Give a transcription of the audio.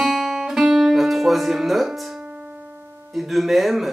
La troisième note. Et de même,